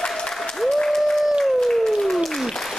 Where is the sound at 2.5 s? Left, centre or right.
Centre.